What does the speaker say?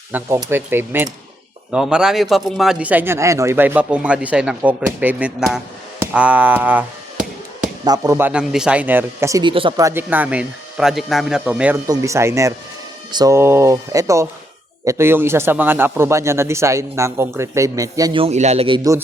Ng concrete pavement. No, marami pa pong mga design yan. Ayan, no, iba-iba pong mga design ng concrete pavement na na-aproba ng designer. Kasi dito sa project namin na to, meron tong designer. So, ito yung isa sa mga na-aproba niya na design ng concrete pavement. Yan yung ilalagay dun.